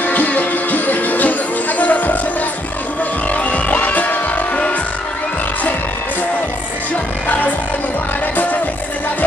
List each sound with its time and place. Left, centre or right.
0.0 s music: left
3.3 s music: left